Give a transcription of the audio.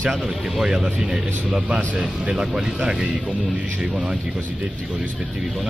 Perché poi alla fine è sulla base della qualità che i comuni ricevono anche i cosiddetti corrispettivi.